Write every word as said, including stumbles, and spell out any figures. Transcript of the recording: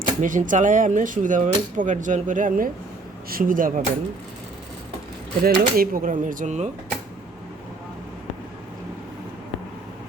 Machine চালায় আপনি সুবিধা পাবেন, পকেট জয়েন করে আপনি সুবিধা পাবেন। এটা হলো এই প্রোগ্রামের জন্য।